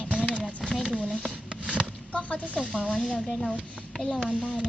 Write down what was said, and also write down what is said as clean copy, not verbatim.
ไปแล้วเดี๋ยวเราจะให้ดูนะ ก็เขาจะส่งของรางวัลให้เราด้วยเราได้รางวัลได้นะ